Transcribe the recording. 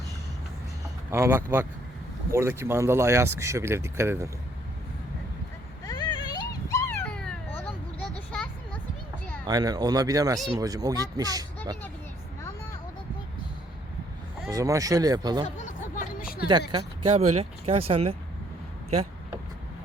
Ama bak bak. Oradaki mandala ayağı sıkışabilir. Dikkat edin. Oğlum burada düşersin, nasıl bineceğim? Aynen, ona binemezsin babacığım. O Bak, gitmiş. karşıda Bak. binebilirsin ama o da tek. O zaman şöyle yapalım. Sapını koparmışlar. Bir dakika. Gel böyle. Gel sen de. Gel.